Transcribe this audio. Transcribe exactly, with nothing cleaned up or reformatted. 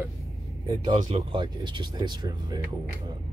It does look like it's just the history of the vehicle. Um,